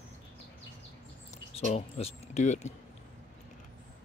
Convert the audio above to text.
So let's do it.